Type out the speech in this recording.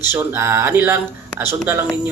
Ani lang, sunda lang ninyo.